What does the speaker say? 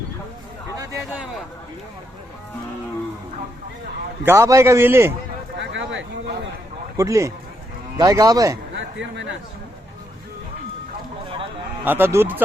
गाब आहे का वेली? कुठली गाय गाब आहे? आता दूध.